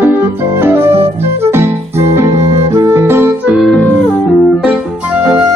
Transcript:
(no speech)